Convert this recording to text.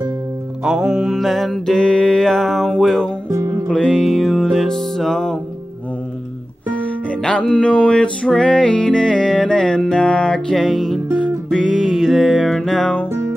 On that day I will play you this song. And I know it's raining and I can't be there now.